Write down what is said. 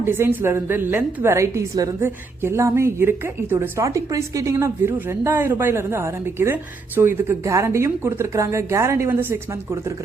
டிசைன்ஸ்ல இருந்து லென்த் வெரைட்டிஸ்ல இருந்து எல்லாமே இருக்கு. இதோட ஸ்டார்டிங் பிரைஸ் கேட்டீங்கன்னா வெறும் 2000 ரூபாயில இருந்து ஆரம்பிக்குது. ஸோ இதுக்கு கேரண்டியும் கொடுத்துருக்காங்க. கேரண்டி வந்து 6 மந்த் கொடுத்துருக்காங்க.